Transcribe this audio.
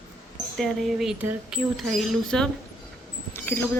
અત્યારે વેધર કેવું થયેલું છે, કેટલું બધું.